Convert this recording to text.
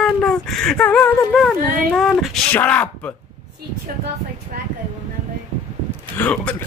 Shut up! She took off her tracker, remember?